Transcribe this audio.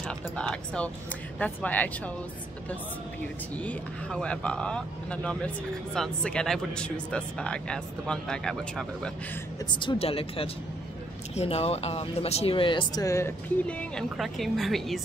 Have the bag. So that's why I chose this beauty. However, in a normal circumstances, again, I wouldn't choose this bag as the one bag I would travel with. It's too delicate. You know, the material is still peeling and cracking very easily.